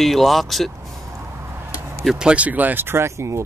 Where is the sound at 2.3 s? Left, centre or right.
Right.